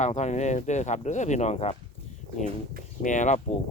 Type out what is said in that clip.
างท่านเด้อครับเด้อพี่น้องครับ นี่แม่เราปลูก